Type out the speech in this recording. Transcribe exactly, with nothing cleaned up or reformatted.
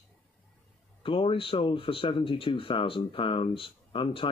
Glory sold for seventy-two thousand pounds, Untitled.